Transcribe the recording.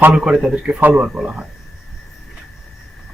Follow করে তাদেরকে follower বলা হয়।